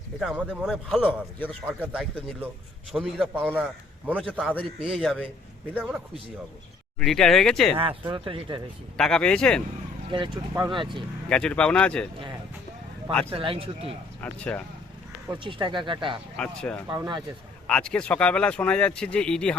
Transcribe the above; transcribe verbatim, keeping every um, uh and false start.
এটা আমাদের মনে হয় ভালো হবে, যেহেতু সরকার দায়িত্ব নিল, শ্রমিকরা পাওনা মনে হচ্ছে তাড়াতাড়ি পেয়ে যাবে, পেলে আমরা খুশি হব। রিটায়ার হয়ে গেছে? হ্যাঁ, ষোলোতে রিটায়ার হয়েছি। টাকা পেয়েছেন? গেলে ছুটি পাওনা আছে। গ্র্যাচুইটি পাওনা আছে? হ্যাঁ, পাঁচটা লাইন ছুটি। আচ্ছা। পঁচিশ টাকা কাটা। আচ্ছা। পাওনা আছে স্যার। আজকে সকালবেলা শোনা যাচ্ছে যে ইডি।